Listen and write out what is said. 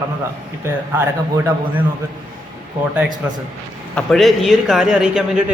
നടന്നതാ. ഇപ്പം ആരൊക്കെ പോയിട്ടാണ് പോകുന്നത് നോക്ക്, കോട്ട എക്സ്പ്രസ്. അപ്പോൾ ഈ ഒരു കാര്യം അറിയിക്കാൻ വേണ്ടിയിട്ട്.